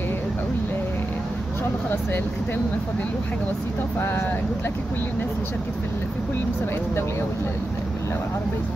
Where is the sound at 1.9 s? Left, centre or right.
Left.